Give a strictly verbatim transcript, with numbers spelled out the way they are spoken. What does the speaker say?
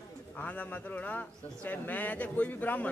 आखने दा मतलब होना, चाहे मैं ते कोई भी ब्राह्मण।